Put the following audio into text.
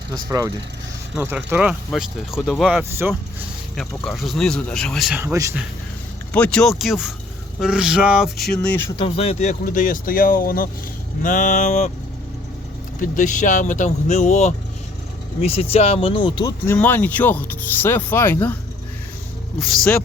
Насправді. Ну, трактора, бачите, ходова, все. Я покажу знизу даже ось, бачите. Потьоків, ржавчини, що там, знаєте, як у людей стояло воно під дощами, там гнило місяцями. Ну, тут нема нічого, тут все файно. Все.